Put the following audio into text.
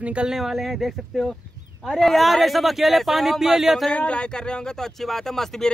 निकलने वाले हैं, देख सकते हो। अरे यार ये सब अकेले पानी पिए लिया था यार। एंजॉय कर रहे होंगे तो अच्छी बात है, मस्त भी।